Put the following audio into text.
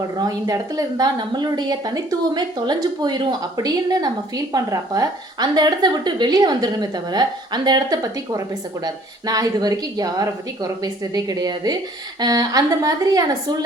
இந்த இடத்துல இருந்தால் நம்மளுடைய தனித்துவமே தொலைஞ்சு போயிடும் அப்படின்னு நம்ம ஃபீல் பண்ணுறப்ப அந்த இடத்த விட்டு வெளியே வந்துடணுமே தவிர அந்த இடத்த பற்றி குறை பேசக்கூடாது. நான் இது வரைக்கும் யாரை பற்றி குறை பேசுறதே கிடையாது. அந்த மாதிரியான சூழ்நிலை.